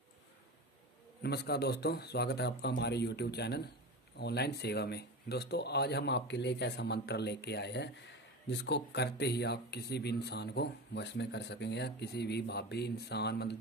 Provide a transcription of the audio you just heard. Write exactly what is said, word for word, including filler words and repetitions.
नमस्कार दोस्तों, स्वागत है आपका हमारे YouTube channel online सेवा में। दोस्तों आज हम आपके लिए एक ऐसा मंत्र लेके आए हैं जिसको करते ही आप किसी भी इंसान को वश में कर सकेंगे या किसी भी भाभी इंसान मतलब।